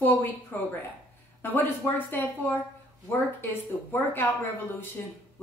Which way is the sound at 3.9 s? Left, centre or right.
Left.